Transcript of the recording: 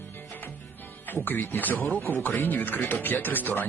У квітні цього року в Україні відкрито 5 ресторанів.